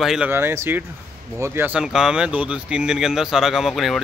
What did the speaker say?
भाई लगा रहे हैं सीट, बहुत ही आसान काम है, 2-3 दिन के अंदर सारा काम आपको निपट।